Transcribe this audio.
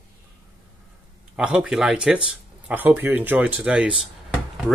I hope you like it. I hope you enjoyed today's